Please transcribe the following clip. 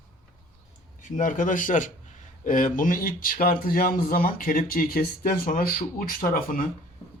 Şimdi arkadaşlar, bunu ilk çıkartacağımız zaman kelepçeyi kestikten sonra şu uç tarafını